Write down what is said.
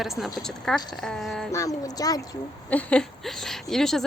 Зараз на початках. Маму, дядю. Ілюша.